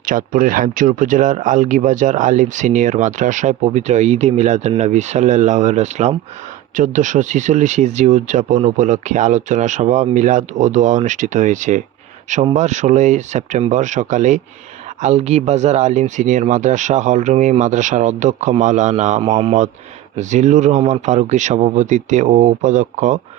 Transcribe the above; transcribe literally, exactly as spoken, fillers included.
চাঁদপুরের হাইমচর উপজেলার আলগীবাজার আলিম সিনিয়র মাদ্রাসায় পবিত্র ঈদে মিলাদুন্নবী সাল্লাল্লাহু আলাইহি ওয়াসাল্লাম চোদ্দোশো ছেচল্লিশ হিজরি উদযাপন উপলক্ষে আলোচনা সভা, মিলাদ ও দোয়া অনুষ্ঠিত হয়েছে। সোমবার ষোলোই সেপ্টেম্বর সকালে আলগীবাজার আলিম সিনিয়র মাদ্রাসা হলরুমে মাদ্রাসার অধ্যক্ষ মাওলানা মোহাম্মদ জিল্লুর রহমান ফারুকীর সভাপতিত্বে ও উপাধ্যক্ষ।